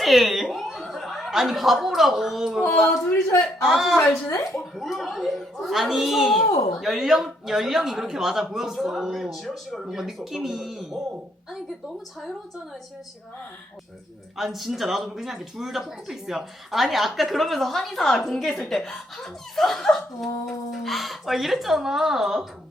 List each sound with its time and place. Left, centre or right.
0.0 s speech: centre
4.3 s speech: left
4.6 s speech: centre
14.3 s speech: centre